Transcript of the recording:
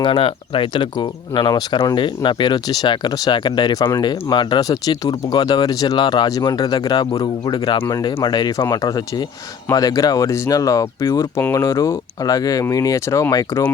తెలంగాణ రైతులకు నా నమస్కారం అండి. నా పేరు వచ్చి శేఖర్, శేఖర్ డైరీ ఫామ్ అండి. మా అడ్రస్ వచ్చి తూర్పుగోదావరి జిల్లా రాజమండ్రి దగ్గర బూరుగుపూడి గ్రామం అండి. మా dairy farm address వచ్చి మా దగ్గర ఒరిజినల్ ప్యూర్ పుంగనూరు, అలాగే మినియేచర్, మైక్రో.